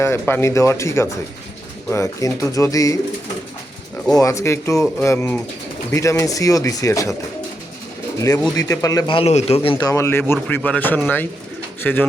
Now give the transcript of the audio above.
পানি দেওয়া ঠিক আছে, কিন্তু যদি আজকে একটু ভিটামিন সিও দিছি এর সাথে। লেবু দিতে পারলে ভালো হতো, কিন্তু আমার লেবুর প্রিপারেশন নাই, সেজন্য।